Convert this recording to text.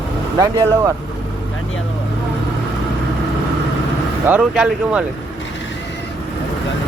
Dandiya lover. Dandiya lover. હરું 40 44.